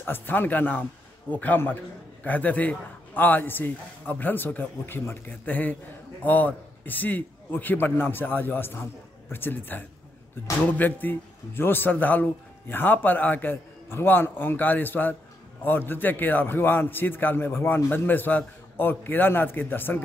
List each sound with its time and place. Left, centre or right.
0.0 s a man's voice: left